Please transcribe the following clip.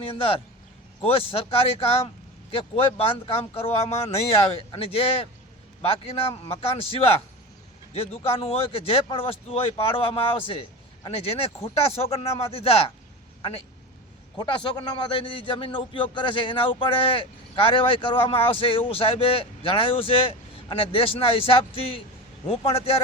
અંદર કોઈ સરકારી કામ કે કોઈ બાંધકામ કરવામાં નહીં આવે અને જે બાકીના મકાન સિવાય જે દુકાનો હોય કે જે પણ વસ્તુ હોય પાડવામાં આવશે અને જેને ખોટા સોગંદનામા દીધા અને ખોટા સોગંદનામા દઈને જે જમીનનો ઉપયોગ કરે છે એના ઉપર કાર્યવાહી કરવામાં આવશે એવું સાહેબે જણાવ્યું છે. અને દેશના હિસાબથી હું પણ અત્યારે.